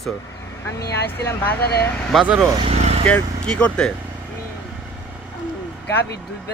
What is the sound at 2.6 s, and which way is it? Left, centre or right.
Vehicle, right.